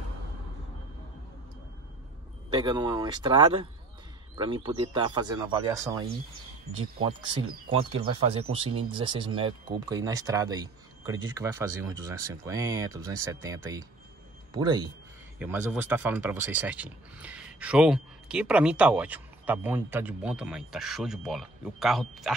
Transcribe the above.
Pegando uma estrada para mim poder estar fazendo a avaliação aí de quanto que ele vai fazer com o cilindro 16 metros cúbicos aí na estrada aí. Acredito que vai fazer uns 250, 270 aí, por aí. Mas eu vou estar falando para vocês certinho. Show? Que pra mim tá ótimo. Tá bom, tá de bom tamanho, tá show de bola. E o carro, a